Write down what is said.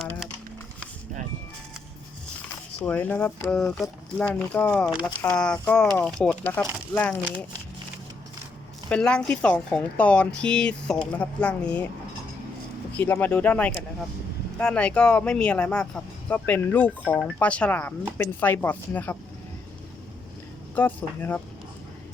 นะครับ สวยนะครับ เออ ก็ร่างนี้ก็ราคาก็โหดนะครับร่างนี้ เป็นร่างที่สองของตอนที่สองนะครับร่างนี้ โอเคเรามาดูด้านในกันนะครับ ด้านในก็ไม่มีอะไรมากครับ ก็เป็นลูกของปลาฉลามเป็นไซบอทนะครับ ก็สวยนะครับ